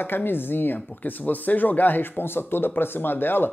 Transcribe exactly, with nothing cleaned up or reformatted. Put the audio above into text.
Camisinha, porque se você jogar a responsa toda para cima dela,